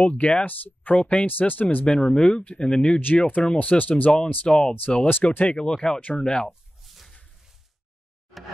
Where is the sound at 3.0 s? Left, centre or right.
Left.